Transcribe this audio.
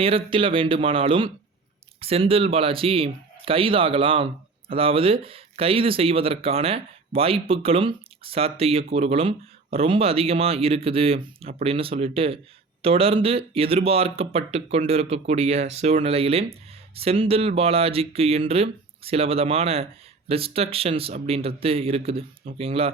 நேரத்தில் வேண்டுமானாலும் செந்தில் பாலாஜி கைதாகலாம். அதாவது கைது செய்வதற்கான வாய்ப்புகளும் சாத்தியக்கூறுகளும் ரொம்ப அதிகமாக இருக்குது அப்படின்னு சொல்லிட்டு தொடர்ந்து எதிர்பார்க்கப்பட்டு கொண்டிருக்கக்கூடிய சூழ்நிலையிலே செந்தில் பாலாஜிக்கு என்று சில விதமான ரெஸ்ட்ரிக்ஷன்ஸ் அப்படின்றது இருக்குது. ஓகேங்களா?